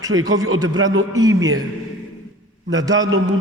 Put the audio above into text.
Człowiekowi odebrano imię, nadano mu